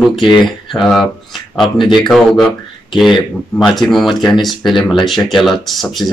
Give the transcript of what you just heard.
कि आपने देखा होगा कि महातिर मोहम्मद के आने से पहले मलेशिया के हालात सबसे।